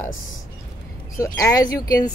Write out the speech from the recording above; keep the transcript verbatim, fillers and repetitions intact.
So as you can